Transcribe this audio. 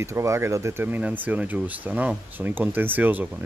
Trovare la determinazione giusta, no? Sono in contenzioso con